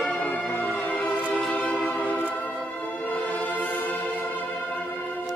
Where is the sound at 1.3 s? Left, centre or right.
Centre.